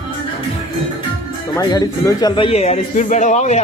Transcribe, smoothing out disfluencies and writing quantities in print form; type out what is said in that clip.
तुम्हारी गाड़ी स्लो चल रही है यार, स्पीड बढ़ाओ यार।